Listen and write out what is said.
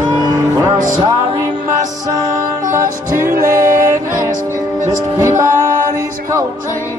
Well, I'm sorry, my son, but you're too late asking. Mr. Peabody's coal train.